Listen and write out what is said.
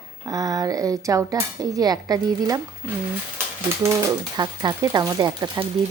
আর এই চাউটা এই যে একটা দিয়ে দিলাম, দুটো থাক থাকে তার মধ্যে একটা থাক দিয়ে।